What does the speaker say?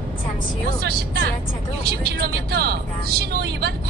잠시 후 콘솔 식당 지하차도 60km 신호위반.